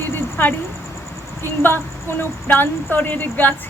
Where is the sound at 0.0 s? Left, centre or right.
Left.